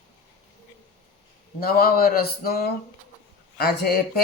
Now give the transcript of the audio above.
નવા વર્ષનું આજે.